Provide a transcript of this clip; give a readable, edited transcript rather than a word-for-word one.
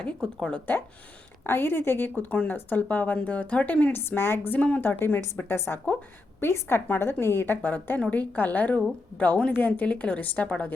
ಕೂತ್ಕೊಳ್ಳುತ್ತೆ. ಈ ರೀತಿಯಾಗಿ ಕೂತ್ಕೊಂಡು ಸ್ವಲ್ಪ ಒಂದು 30 ಮಿನಿಟ್ಸ್, ಮ್ಯಾಕ್ಸಿಮಮ್ ಒಂದು 30 ಮಿನಿಟ್ಸ್ ಬಿಟ್ಟರೆ ಸಾಕು, ಪೀಸ್ ಕಟ್ ಮಾಡೋದಕ್ಕೆ ನೀಟಾಗಿ ಬರುತ್ತೆ. ನೋಡಿ, ಕಲರು ಬ್ರೌನ್ ಇದೆ ಅಂತೇಳಿ ಕೆಲವರು ಇಷ್ಟಪಡೋದಿಲ್ಲ.